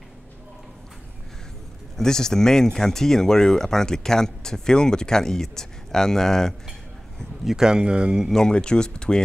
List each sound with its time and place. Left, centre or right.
2.0 s speech: centre
7.4 s speech: centre
8.3 s speech: centre